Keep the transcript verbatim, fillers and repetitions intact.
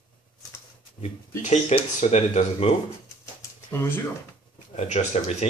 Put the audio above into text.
You tape it so that it doesn't move. On mesure. Adjust everything.